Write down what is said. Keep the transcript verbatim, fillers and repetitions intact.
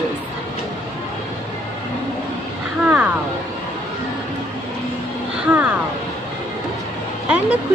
How? How? And the